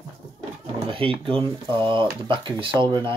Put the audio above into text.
And with a heat gun or the back of your soldering